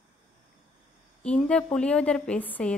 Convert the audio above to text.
இந்த புளியோதரை பேஸ்ட் செய்ய.